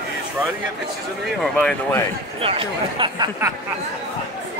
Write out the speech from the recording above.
Are you trying to get pictures of me, or am I in the way?